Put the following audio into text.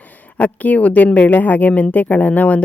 ಅಕ್ಕಿ, ಉದ್ದಿನಬೇಳೆ ಹಾಗೆ ಮೆಂತ್ಯಕಾಳನ್ನು ಒಂದು.